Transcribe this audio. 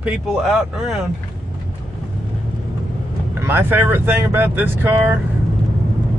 People out and around. And my favorite thing about this car